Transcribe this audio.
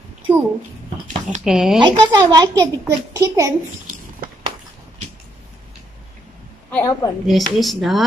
Two. Okay. Because I like it, good kittens. I open. This is the